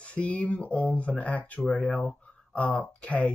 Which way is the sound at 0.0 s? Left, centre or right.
Centre.